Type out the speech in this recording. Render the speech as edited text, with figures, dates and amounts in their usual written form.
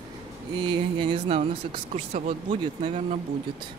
И я не знаю, у нас экскурсовод будет, наверное, будет.